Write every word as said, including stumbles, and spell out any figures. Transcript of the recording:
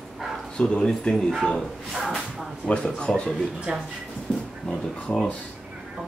So the only thing is, uh, what's the cost of it? Now the cost.